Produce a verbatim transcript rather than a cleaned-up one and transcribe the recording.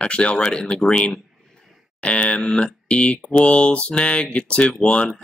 Actually, I'll write it in the green. M equals negative one.